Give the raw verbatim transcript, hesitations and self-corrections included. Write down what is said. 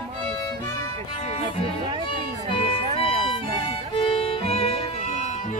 Обязательно, обязательно. Конечно.